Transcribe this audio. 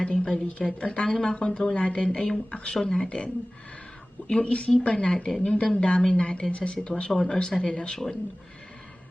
Ating paligid. Ang tanging makontrol natin ay yung aksyon natin, yung isipan natin, yung damdamin natin sa sitwasyon or sa relasyon.